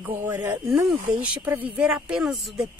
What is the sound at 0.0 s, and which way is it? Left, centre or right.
Speech, right.